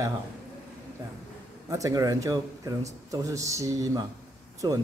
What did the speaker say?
好，这样，那整个人就可能都是西医嘛，做很。